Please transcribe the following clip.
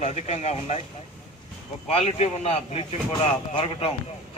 అధికంగా ఉన్నాయి. ఒక క్వాలిటీ ఉన్న బ్లీచింగ్ కూడా దొరకటం.